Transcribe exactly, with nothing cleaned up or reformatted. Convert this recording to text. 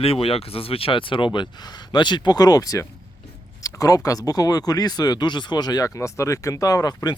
Ліву, як зазвичай це робить. Значить, по коробці. Коробка з боковою кулісою, дуже схожа, як на старих кентаврах. В принципі,